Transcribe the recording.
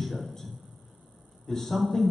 Is something.